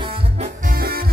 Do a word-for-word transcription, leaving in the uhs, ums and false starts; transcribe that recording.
(no speech)